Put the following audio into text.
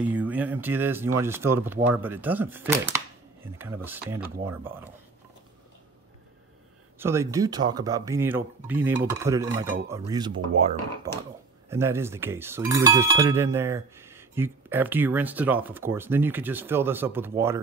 You empty this and you want to just fill it up with water, but it doesn't fit in kind of a standard water bottle. So they do talk about being able to put it in like a reusable water bottle. And that is the case. So you would just put it in there. After you rinsed it off, of course, then you could just fill this up with water.